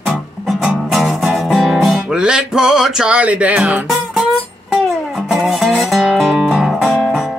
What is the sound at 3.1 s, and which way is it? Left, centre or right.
Speech, right.